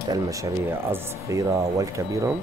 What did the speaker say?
المشاريع الصغيرة والكبيرة.